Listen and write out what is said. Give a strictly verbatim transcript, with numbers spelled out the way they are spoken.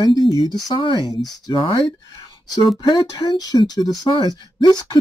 Sending you the signs, right? So pay attention to the signs. This could